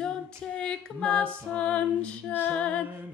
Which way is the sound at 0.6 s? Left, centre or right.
Centre.